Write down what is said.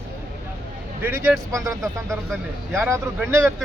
Delegates ಬಂದ್ರಂಥ ಸಂದರ್ಭದಲ್ಲಿ ಯಾರಾದರೂ ಗಣ್ಯ ವ್ಯಕ್ತಿ.